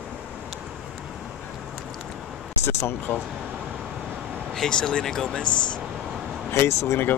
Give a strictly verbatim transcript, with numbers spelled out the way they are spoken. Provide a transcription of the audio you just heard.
What's this song called? Hey Selena Gomez. Hey Selena Gomez.